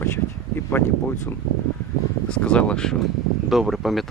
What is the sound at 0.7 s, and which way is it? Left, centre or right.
Speech, left.